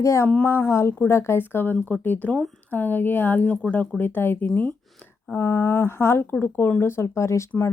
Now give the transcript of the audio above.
ಹಾಗೆ ಅಮ್ಮ ಹಾಲು ಕೂಡ ಕಾಯಿಸ್ಕೊಬಂದು ಕೊಟ್ಟಿದ್ದರು, ಹಾಗಾಗಿ ಹಾಲನ್ನು ಕೂಡ ಕುಡಿತಾ ಇದ್ದೀನಿ. ಹಾಲು ಕುಡ್ಕೊಂಡು ಸ್ವಲ್ಪ ರೆಸ್ಟ್.